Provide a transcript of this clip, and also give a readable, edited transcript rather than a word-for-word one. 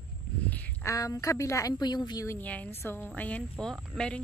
Kabilaan po yung view niyan. So, ayan po. Meron